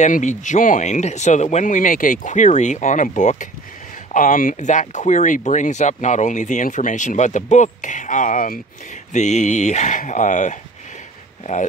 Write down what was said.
Then be joined so that when we make a query on a book, that query brings up not only the information about the book, the